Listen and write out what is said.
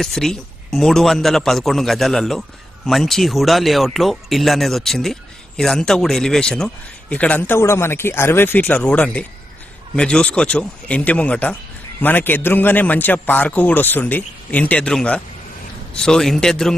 3 311 గజాలలో మంచి హుడా లేఅవుట్లో ఇల్లు అనేది వచ్చింది. ఇదంతా కూడా ఎలివేషను. ఇక్కడంతా కూడా మనకి 60 ఫీట్ల రోడ్ అండి. మీరు చూసుకోవచ్చు. ఇంటి ముంగట మనకి ఎదురుగానే మంచిగా పార్కు కూడా వస్తుంది ఇంటి ఎదురుగా. సో ఇంటి ఎదురుగా.